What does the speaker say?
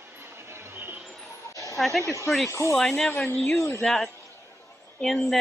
I think it's pretty cool. I never knew that in the